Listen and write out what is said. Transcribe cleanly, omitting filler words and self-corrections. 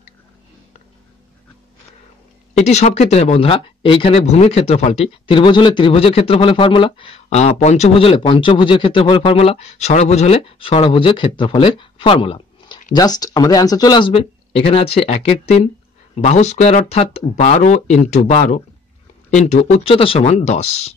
এটি সব ক্ষেত্রে বন্ধুরা, এইখানে ভূমির ক্ষেত্রফলটি ত্রিভুজ হলে ত্রিভুজের ক্ষেত্রফলের ফর্মুলা, পঞ্চভুজ হলে পঞ্চভুজের ক্ষেত্রফলের ফর্মুলা, ষড়ভুজ হলে ষড়ভুজের ক্ষেত্রফলের ফর্মুলা। জাস্ট আমাদের অ্যান্সার চলে আসবে। এখানে আছে 1/3 বাহু স্কোয়ার অর্থাৎ 12 ইন্টু 12 ইন্টু উচ্চতা সমান 10।